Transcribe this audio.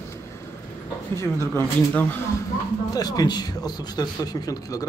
Idziemy drugą windą. Też 5 osób, 480 kg.